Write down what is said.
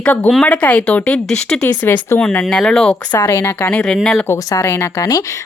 ఇక గుమ్మడికాయతోటి దిష్టి తీసివేస్తూ ఉండండి. నెలలో ఒకసారైనా కానీ 2 నెలలకు ఒకసారైనా కానీ.